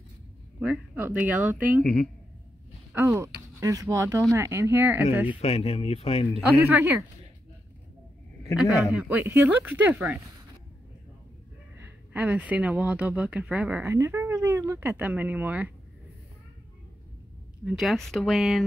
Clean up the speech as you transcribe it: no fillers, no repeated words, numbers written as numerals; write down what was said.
Where? Oh, the yellow thing? Mm-hmm. Oh, is Waldo not in here? No, you find him. You find him. Oh, he's right here. Good job. Wait, he looks different. I haven't seen a Waldo book in forever. I never really look at them anymore. Just Win.